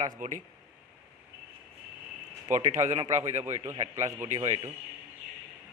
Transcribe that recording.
Plus body, 40,000ৰ পৰা হৈ যাব এইটো। Head plus body হয় এইটো।